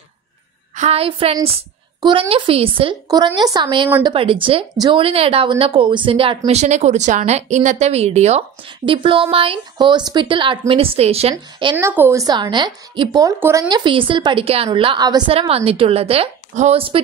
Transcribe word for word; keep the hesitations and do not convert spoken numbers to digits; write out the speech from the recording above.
Hi friends, കുറഞ്ഞ ഫീസിൽ കുറഞ്ഞ സമയം കൊണ്ട് പഠിച്ച് ജോലി നേടാവുന്ന കോഴ്സിന്റെ അഡ്മിഷനെ കുറിച്ചാണ് ഇന്നത്തെ video. Diploma in hospital administration എന്ന കോഴ്സാണ് ഇപ്പോൾ കുറഞ്ഞ ഫീസിൽ പഠിക്കാനുള്ള അവസരം വന്നിട്ടുള്ളത്. ഹോസ്പിറ്റൽ.